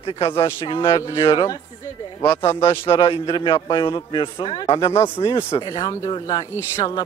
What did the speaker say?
Kazançlı günler diliyorum. Size de. Vatandaşlara indirim yapmayı unutmuyorsun. Annem nasılsın, iyi misin? Elhamdülillah, inşallah.